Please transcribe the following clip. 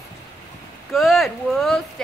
Good. Whoa,